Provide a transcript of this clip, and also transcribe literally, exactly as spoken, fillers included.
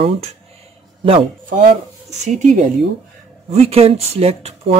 Now for C T value we can select zero.